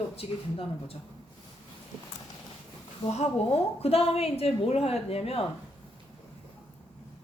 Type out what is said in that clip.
법칙이 된다는 거죠. 그거 하고 그 다음에 이제 뭘 해야 되냐면.